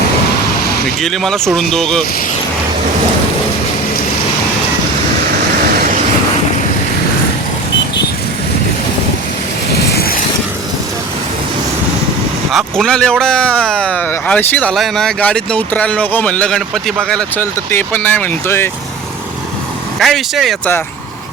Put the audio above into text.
मी गेले मला सोडून दोघं. हा कुणाला एवढा आळशी झालाय ना, गाडीतनं उतरायला नको म्हणलं, गणपती बघायला चल, तर ते पण नाही म्हणतोय. काय विषय आहे याचा?